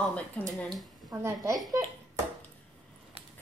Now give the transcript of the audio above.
Almond coming in. I'm gonna taste it.